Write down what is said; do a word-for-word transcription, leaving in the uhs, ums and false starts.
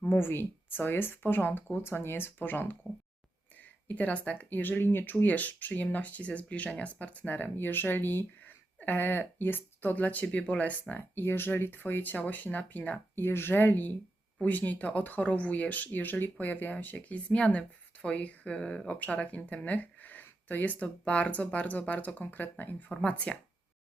Mówi, co jest w porządku, co nie jest w porządku. I teraz tak, jeżeli nie czujesz przyjemności ze zbliżenia z partnerem, jeżeli jest to dla ciebie bolesne, jeżeli twoje ciało się napina, jeżeli później to odchorowujesz, jeżeli pojawiają się jakieś zmiany w twoich obszarach intymnych, to jest to bardzo, bardzo, bardzo konkretna informacja.